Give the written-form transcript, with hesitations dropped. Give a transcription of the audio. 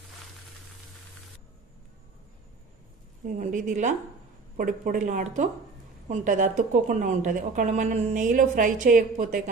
ఇదిగోండి, ఇది ఇలా పొడి పొడిలాడుతూ ఉంటుంది, అతుక్కోకుండా ఉంటుంది. ఒకవేళ మనం నెయ్యిలో ఫ్రై చేయకపోతే.